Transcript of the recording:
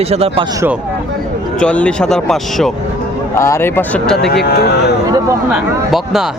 40,500, 40,500। আর এই পাশেরটা দেখি একটু। এটা বকনা। বকনা।